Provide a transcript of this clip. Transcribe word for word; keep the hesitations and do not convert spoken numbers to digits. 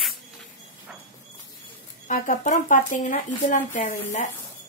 அதுக்கப்புறம் பார்த்தீங்கன்னா இதெல்லாம் தேவையில்லை.